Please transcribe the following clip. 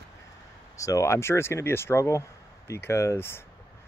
So I'm sure it's going to be a struggle because